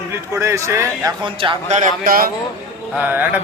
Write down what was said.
Complete করে এসে এখন চাকদার একটা।